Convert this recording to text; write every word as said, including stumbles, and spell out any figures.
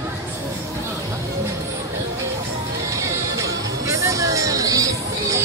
얘네는.